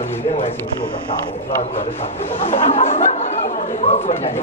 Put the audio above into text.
มีเรื่องอะไรสนุกๆกับเต๋าเล่าให้พวกเราได้ฟังไหม ส่วนใหญ่